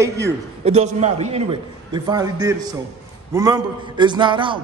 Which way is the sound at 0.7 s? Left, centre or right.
Right.